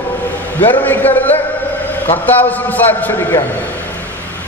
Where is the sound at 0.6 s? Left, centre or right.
Left.